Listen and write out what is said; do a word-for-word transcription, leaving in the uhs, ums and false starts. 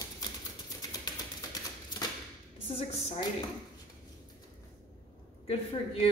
This is exciting. Good for you.